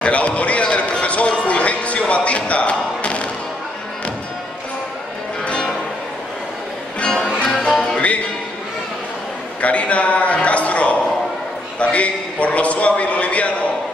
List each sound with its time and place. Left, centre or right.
0.0 s a sound: left
1.0 s music: left
5.4 s music: left
7.0 s music: left
7.2 s music: left
9.6 s a sound: left